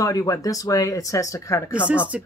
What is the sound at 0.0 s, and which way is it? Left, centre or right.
Speech, left.